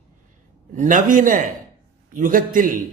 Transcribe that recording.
நவீன யுகத்தில்.